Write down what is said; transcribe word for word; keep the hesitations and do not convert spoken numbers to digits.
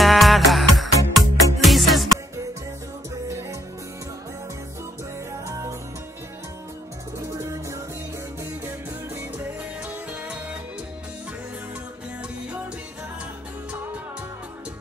Dices.